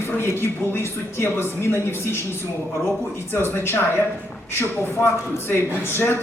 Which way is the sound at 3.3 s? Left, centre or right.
Left.